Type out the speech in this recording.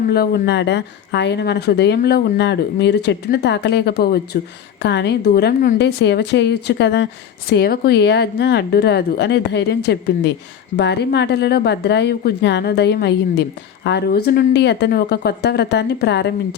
ఉన్నాడా? ఆయన మన హృదయంలో ఉన్నాడు. మీరు చెట్టును తాకలేకపోవచ్చు, కానీ దూరం నుండే సేవ చేయొచ్చు కదా. సేవకు ఏ ఆజ్ఞ అడ్డురాదు అని ధైర్యం చెప్పింది. భార్య మాటలలో భద్రాయువుకు జ్ఞానోదయం అయ్యింది. ఆ రోజు నుండి అతను ఒక కొత్త వ్రతాన్ని ప్రారంభించాడు.